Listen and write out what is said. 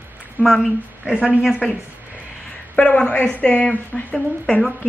Mami, esa niña es feliz. Pero bueno, ay, tengo un pelo aquí.